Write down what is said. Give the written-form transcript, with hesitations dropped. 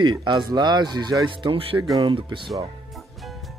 As lajes já estão chegando, pessoal.